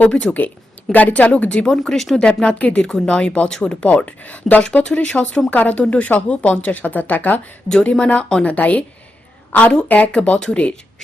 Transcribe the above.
অভিযোগে গাড়ি চালক জীবন কৃষ্ণ দেবনাথকে দীর্ঘ 9 বছর পর 10 বছরের সশ্রম কারাদণ্ড সহ 50,000 টাকা জরিমানা অনাদায়ে আরও 1 বছরের।